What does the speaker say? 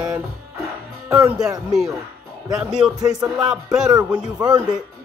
Earn that meal. That meal tastes a lot better when you've earned it.